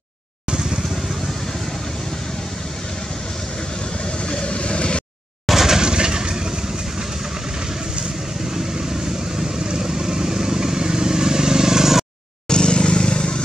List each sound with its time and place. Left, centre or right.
0.5 s vehicle: right
4.3 s vehicle: left
5.5 s vehicle: centre
5.8 s vehicle: right
9.4 s vehicle: right
12.4 s vehicle: left